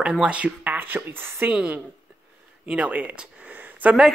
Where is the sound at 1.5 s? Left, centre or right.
Centre.